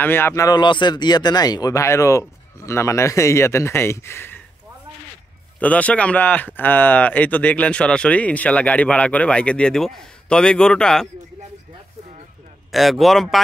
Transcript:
আমি আপনারও লসের ইয়াতে নাই, ওই ভাইয়েরও না মানে ইয়াতে নাই। তো দর্শক আমরা এই তো দেখলেন সরাসরি, ইনশাল্লাহ গাড়ি ভাড়া করে ভাইকে দিয়ে দিব। তবে গরুটা গরম পানি।